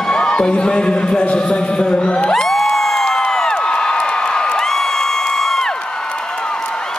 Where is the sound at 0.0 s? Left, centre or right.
Left.